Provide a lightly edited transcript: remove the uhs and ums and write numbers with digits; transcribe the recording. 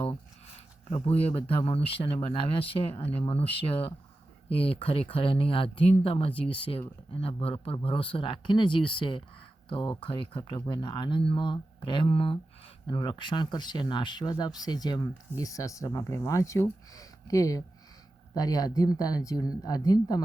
પ્રભુએ બધા મનુષ્યને બનાવ્યા છે અને મનુષ્ય એ ખરેખર એની આધીનતામાં જીવશે, એના પર ભરોસો રાખીને જીવશે, તો ખરેખર પ્રભુ એના આનંદમાં, પ્રેમમાં એનું રક્ષણ કરશે, એના આશીર્વાદ આપશે. જેમ ગીતશાસ્ત્રમાં આપણે વાંચ્યું કે તારી આધીનતામાં.